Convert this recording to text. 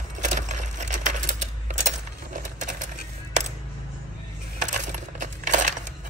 (no speech)